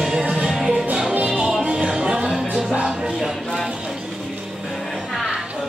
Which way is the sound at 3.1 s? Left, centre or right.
Centre.